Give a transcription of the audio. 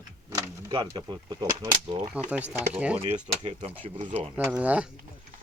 Garnka potopnąć, No to jest takie. bo on jest trochę tam przybrudzony. Dobra.